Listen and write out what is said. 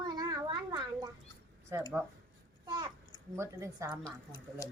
มื้อนะหวานหวานจ้ะ แซ่บบ่ แซ่บ หมดได้สามหมากของตัวเล่น